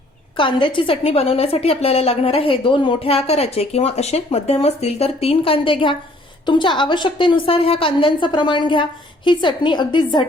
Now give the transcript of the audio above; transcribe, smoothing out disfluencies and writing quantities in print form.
कांद्याची चटणी बनवण्यासाठी आपल्याला लागणार आहे दोन मोठ्या आकाराचे किंवा असे मध्यम असतील तर 3 कांदे घ्या. तुमच्या आवश्यकतेनुसार ह्या कांद्यांचं प्रमाण घ्या. ही चटणी अगदी झट.